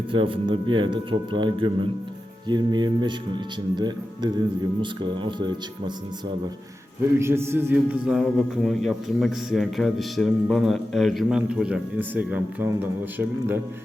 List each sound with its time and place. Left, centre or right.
0.1 s a man's voice: centre
7.2 s a man's voice: centre